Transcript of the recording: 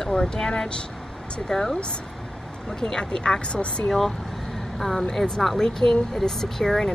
Or damage to those. Looking at the axle seal, it's not leaking. It is secure and